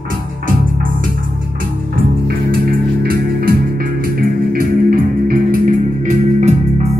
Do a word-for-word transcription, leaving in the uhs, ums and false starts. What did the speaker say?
(no speech)